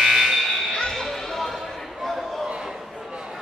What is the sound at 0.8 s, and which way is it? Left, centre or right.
Music, left.